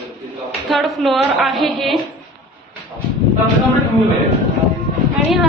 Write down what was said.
Third floor आहे हे. आणि हा.